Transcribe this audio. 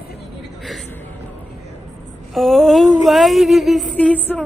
Oh, I didn't even see some.